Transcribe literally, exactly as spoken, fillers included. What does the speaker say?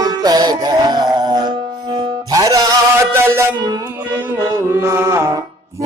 ధరాతలం.